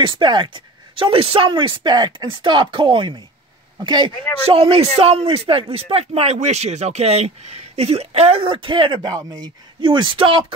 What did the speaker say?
Respect. Show me some respect and stop calling me. Okay? Show me some respect. Respect my wishes, okay? If you ever cared about me, you would stop.